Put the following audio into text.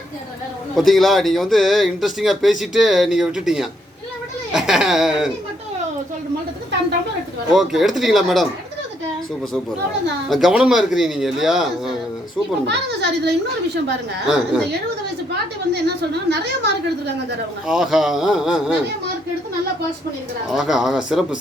பார்த்தீங்களா, நீங்கள் வந்து இன்ட்ரெஸ்டிங்காக பேசிட்டு நீங்கள் விட்டுட்டீங்க. இல்ல, விடலையே. தண்ணி மட்டும் சொல்ற மல்றதுக்கு தன் டம்ளர் எடுத்துட்டு வரேன். ஓகே, எடுத்துட்டீங்களா மேடம்? எடுத்துட்டு வந்துட்டேன். Super super. அவ்வளவுதான். கவனமாக இருக்கிறீங்க நீங்கள் இல்லையா? Super madam. பாருங்க சார், இதுல இன்னொரு விஷயம் பாருங்க. இந்த 70 வயசு பாட்டி வந்து என்ன சொல்றாங்க, நிறைய மார்க் எடுத்திருக்காங்க சார் அவங்க. ஆஹா, ஆ ஆ ஆ. நிறைய மார்க் எடுத்து நல்லா பாஸ் பண்ணிருக்காங்க. ஆஹா ஆஹா, சிறப்பு.